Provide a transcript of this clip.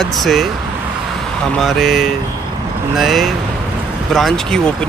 आज से हमारे नए ब्रांच की ओपनिंग।